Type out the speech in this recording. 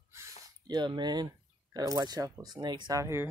Yeah, man. Gotta watch out for snakes out here.